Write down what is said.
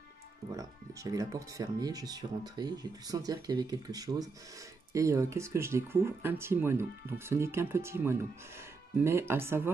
Voilà, j'avais la porte fermée, je suis rentrée, j'ai dû sentir qu'il y avait quelque chose. Et qu'est-ce que je découvre? Un petit moineau. Donc ce n'est qu'un petit moineau. Mais à savoir